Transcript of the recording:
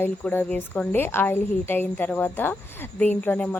Oil కూడా వేసుకోండి. Oil heat అయిన తర్వాత దీంట్లోనే.